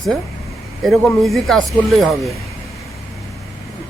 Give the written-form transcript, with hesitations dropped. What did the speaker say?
এরকম ইজি কাজ করলেই হবে।